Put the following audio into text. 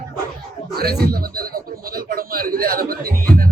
அரசியல்ல வந்ததுக்கு அப்புறம் முதல் படமா இருக்குது. அதை பத்தி நீங்க என்ன?